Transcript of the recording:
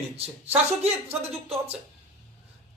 নিচ্ছে, শাসকই এর সাথে যুক্ত আছে।